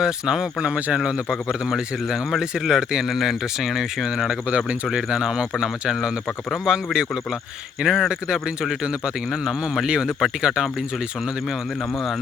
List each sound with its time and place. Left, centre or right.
0.0 s a man's voice: centre
1.3 s a man's voice: centre
4.4 s speech: right
4.9 s a man's voice: centre